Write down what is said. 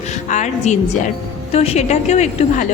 আর ginger. তো সেটাকেও একটু ভালো।